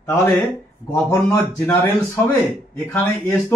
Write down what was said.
তাহলে governor generals হবে, এখানে এস।